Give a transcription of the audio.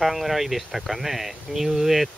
ぐらいでしたかね、に植え